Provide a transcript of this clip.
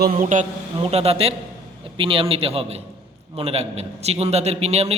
মোটা মোটা দাঁতের পিনিয়াম নিতে হবে, মনে রাখবেন। চিকন দাঁতের পিনিয়াম।